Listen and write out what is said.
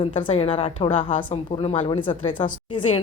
नंतरचा येणारा आठवडा हा संपूर्ण मालवणी जत्रेचा असतो. हे जे.